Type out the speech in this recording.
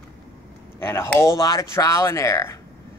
And a whole lot of trial and error.